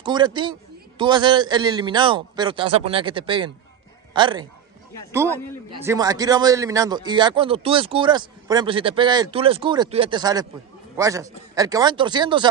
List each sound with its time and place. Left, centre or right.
0.0 s speech: centre